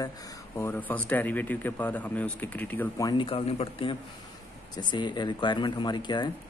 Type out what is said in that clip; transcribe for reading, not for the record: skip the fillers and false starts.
और first derivative के बाद हमें उसके क्रिटिकल पॉइंट निकालने पड़ते हैं। जैसे रिक्वायरमेंट हमारी क्या है?